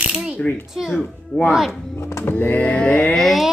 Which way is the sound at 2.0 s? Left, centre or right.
Left.